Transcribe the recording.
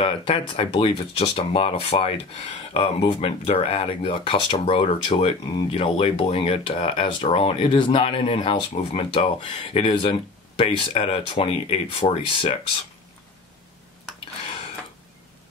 That's, I believe it's just a modified movement. They're adding the custom rotor to it and, you know, labeling it as their own. It is not an in-house movement, though. It is an base ETA 2846.